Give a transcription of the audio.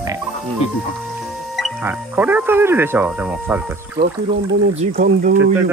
ね。はい。これは食べるでしょう、でも、猿たち。さくらんぼの時間だよ。